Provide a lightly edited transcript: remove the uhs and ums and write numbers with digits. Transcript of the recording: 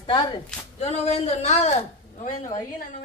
Tardes. Yo no vendo nada, no vendo gallina, no.